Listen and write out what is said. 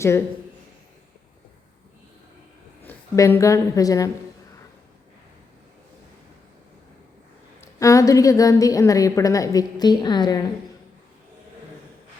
ബംഗാൾ വിഭജനം. ആധുനിക ഗാന്ധി എന്നറിയപ്പെടുന്ന വ്യക്തി ആരാണ്?